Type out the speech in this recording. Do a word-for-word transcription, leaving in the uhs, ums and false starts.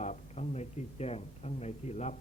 ปทั้งในที่แจ้งทั้งในที่ลับ